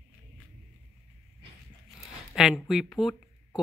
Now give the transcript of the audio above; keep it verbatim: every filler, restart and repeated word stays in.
And we put.